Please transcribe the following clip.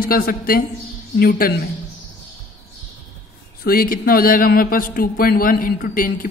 कर सकते हैं न्यूटन में। सो ये कितना हो जाएगा हमारे पास 2.1 इंटू 10 की।